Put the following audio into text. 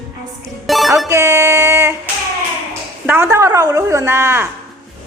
Ice cream. Okay. Dangor dangor ro guri hoyo na.